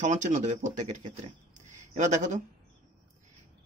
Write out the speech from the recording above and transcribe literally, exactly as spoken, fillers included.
সমান চিহ্ন দেবে প্রত্যেকের ক্ষেত্রে। এবার দেখো তো।